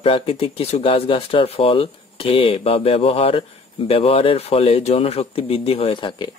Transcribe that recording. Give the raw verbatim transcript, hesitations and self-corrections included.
প্রাকৃতিক কিছু গাছগাছড়ার ফল খেয়ে বা ব্যবহার ব্যবহারের ফলে যৌনশক্তি বৃদ্ধি হয়ে থাকে।